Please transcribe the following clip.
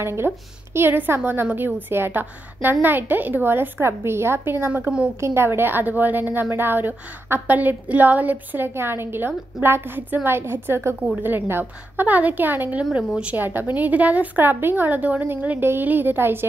ആണെങ്കിലും ഈ ഒരു സംഭവം നമുക്ക് യൂസ് ചെയ്യാം കേട്ടോ. നന്നായിട്ട് ഇതുപോലെ സ്ക്രബ് ചെയ്യുക. പിന്നെ നമുക്ക് മൂക്കിന്റെ അവിടെ, അതുപോലെ തന്നെ നമ്മുടെ ആ ഒരു upper lip, lower ലിപ്സിലൊക്കെ ആണെങ്കിലും ബ്ലാക്ക് ഹെഡ്സും വൈറ്റ് ഹെഡ്സും ഒക്കെ കൂടുതലുണ്ടാവും. അപ്പോൾ അതൊക്കെ ആണെങ്കിലും റിമൂവ് ചെയ്യാം കേട്ടോ. പിന്നെ ഇതിനകത്ത് സ്ക്രബിങ് ഉള്ളത് കൊണ്ട് നിങ്ങൾ ഡെയിലി ഇത് ട്രൈ.